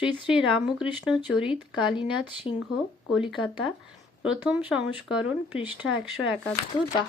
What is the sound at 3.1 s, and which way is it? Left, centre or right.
Speech, centre.